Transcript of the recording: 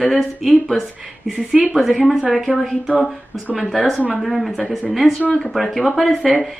Ustedes. Y pues, y si sí, pues déjenme saber aquí abajito en los comentarios o mándenme mensajes en Instagram, que por aquí va a aparecer.